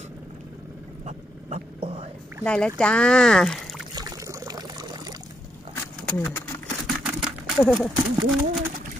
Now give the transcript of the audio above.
ปั๊บ ปั๊บ โอ้ย ได้แล้วจ้า